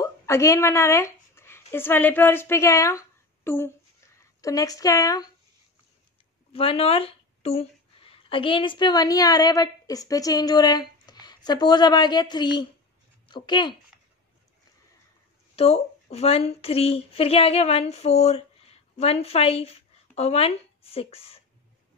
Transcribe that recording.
Again 1 आ रहा है इस वाले पे, और इस पे क्या आया 2। तो नेक्स्ट क्या आया 1 और 2। अगेन इस पे 1 ही आ रहा है बट इस पे चेंज हो रहा है। सपोज अब आ गया 3, ओके, तो 1 3, फिर क्या आ गया 1 4, 1 5 और 1 6।